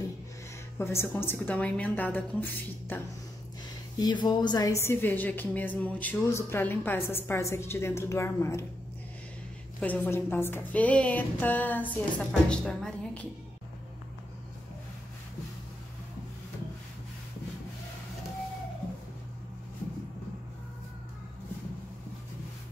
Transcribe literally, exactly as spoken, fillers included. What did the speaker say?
Vou ver se eu consigo dar uma emendada com fita. E vou usar esse Veja aqui mesmo, multiuso, pra limpar essas partes aqui de dentro do armário. Depois eu vou limpar as gavetas e essa parte do armarinho aqui.